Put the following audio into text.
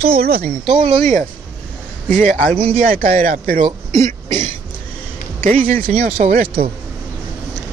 Todos lo hacen, todos los días. Dice, algún día caerá, pero ¿qué dice el Señor sobre esto?